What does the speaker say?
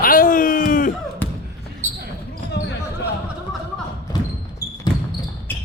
아유.